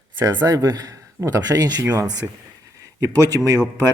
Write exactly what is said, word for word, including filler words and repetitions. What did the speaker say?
Це зайве, ну, там ще інші нюанси. І потім ми його.